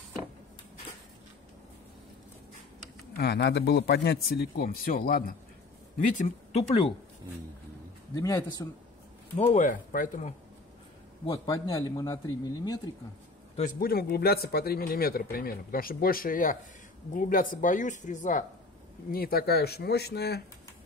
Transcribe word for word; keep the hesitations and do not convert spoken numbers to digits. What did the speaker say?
А, надо было поднять целиком. Все, ладно. Видите, туплю. Для меня это все новое, поэтому вот подняли мы на три миллиметрика. То есть будем углубляться по три миллиметра примерно. Потому что больше я углубляться боюсь. Фреза не такая уж мощная.